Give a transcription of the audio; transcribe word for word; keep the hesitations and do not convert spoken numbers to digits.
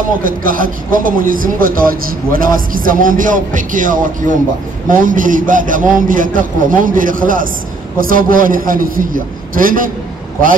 Katika haki kwamba Mwenyezi Mungu atawajibu, anawasikiza maombi yao peke yao wakiomba, maombi ya ibada, maombi ya takwa, maombi ya ikhlas, kwa sababu wao ni hanifia. Twende. Kwa.